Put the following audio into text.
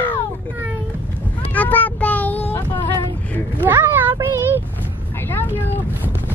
Bye. Bye. Bye, Aubrey. I love you.